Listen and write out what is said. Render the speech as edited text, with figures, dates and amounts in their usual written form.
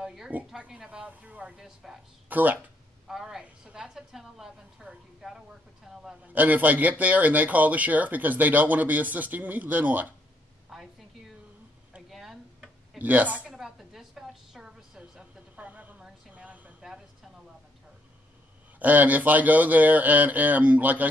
You're talking about through our dispatch. Correct. All right, so that's at 1011 Turk. You've got to work with 1011. And if I get there and they call the sheriff because they don't want to be assisting me, then what? I think you, again, if you're talking about the dispatch services of the Department of Emergency Management, that is 1011 Turk. And if I go there and am, like I